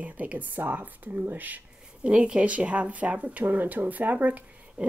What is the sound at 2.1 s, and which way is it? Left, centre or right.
Speech, centre.